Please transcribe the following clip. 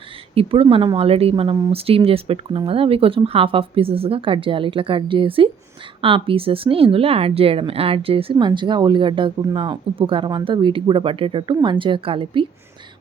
ఇప్పుడు మనం already steam చేసి పెట్టుకున్నాం కదా, అవి కొంచెం హాఫ్ హాఫ్ పీసెస్గా కట్ చేయాలి. ఇట్లా కట్ చేసి ఆ పీసెస్ని ఇందులో యాడ్ చేయడమే. యాడ్ చేసి మంచిగా ఉల్లిగడ్డకున్న ఉప్పు కారం అంతా వీటికి కూడా పట్టేటట్టు మంచిగా కలిపి.